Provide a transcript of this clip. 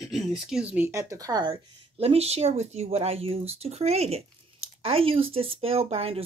excuse me, at the card, let me share with you what I used to create it. I used this Spellbinders.